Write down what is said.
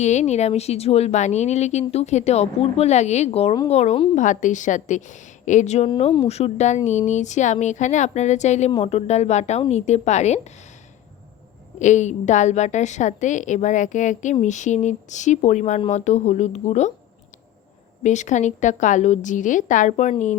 নিরামিষি ঝোল বানিয়ে নিলে কিন্তু খেতে অপূর্ব লাগে গরম গরম ভাতের সাথে। এর জন্য মুসুর ডাল নিয়ে নিয়েছি আমি এখানে, আপনারা চাইলে মটর ডাল বাটাও নিতে পারেন। এই ডাল বাটার সাথে এবার একে একে মিশিয়ে নিচ্ছি পরিমাণ মতো হলুদ গুঁড়ো, বেশ খানিকটা কালো জিরে, তারপর নিয়ে